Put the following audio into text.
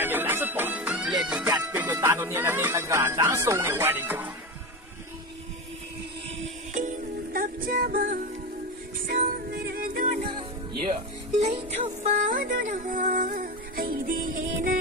Let's support. Let me get people down on the dance on it where they go. Yeah. ꯂꯩꯊꯣꯛꯄꯗꯨꯅ ꯑꯩꯗꯤ ꯍꯦꯟꯅ.